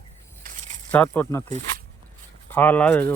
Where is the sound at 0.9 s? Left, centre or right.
Centre.